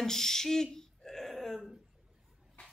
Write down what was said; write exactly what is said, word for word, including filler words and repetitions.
And she um,